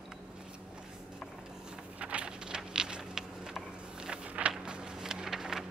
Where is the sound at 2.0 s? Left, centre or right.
Right.